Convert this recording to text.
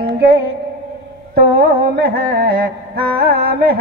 तुम हैं हम।